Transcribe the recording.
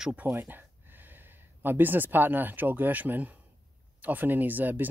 Point. My business partner, Joel Gershman, often in his business